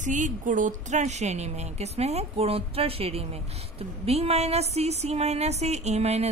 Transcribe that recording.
C गुणोत्तर श्रेणी में है। किसमें है? गुणोत्तर श्रेणी में। तो B minus C, C minus A, A minus।